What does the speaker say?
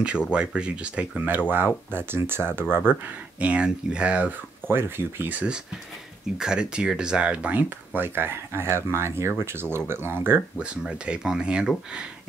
Windshield wipers, you just take the metal out that's inside the rubber, and you have quite a few pieces. You cut it to your desired length, like I have mine here, which is a little bit longer with some red tape on the handle.